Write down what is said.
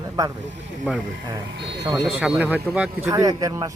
বাড়বে। বাড়বে। হ্যাঁ। তাহলে সামনে হয়তো বা কিছুদিন 1-1.5 মাস।